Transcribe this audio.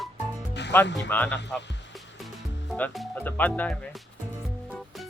ปั้นหิมะนะครับ เราจะปั้นได้ไหม?